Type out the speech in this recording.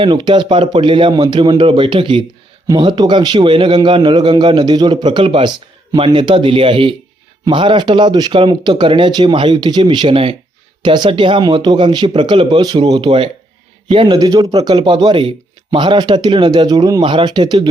नुकत्याच पार पडलेल्या मंत्रिमंडळ बैठकीत महत्त्वाकांक्षी वैनगंगा नळगंगा नदीजोड प्रकल्पास मान्यता दिली आहे. महाराष्ट्राला दुष्काळमुक्त करण्याचे महायुतीचे मिशन आहे. त्यासाठी हा महत्त्वाकांक्षी प्रकल्प सुरू होतो आहे. या नदीजोड प्रकल्पाद्वारे महाराष्ट्रातील नद्या जोडून महाराष्ट्रातील.